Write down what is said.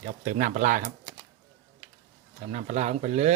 เดี๋ยวเติมน้ำปลาร้าครับ เติมน้ำปลาร้าลงไปเล